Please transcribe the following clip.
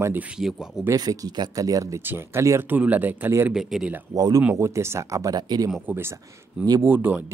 De f'i ye quoi, u bɛ fɛ k'i ka carrière de tiɲɛ. Carrière t'olu la dɛ, carrière bɛ e de la. Wa olu mago tɛ sa abada, e de mako bɛ sa. N'i b'o dɔn.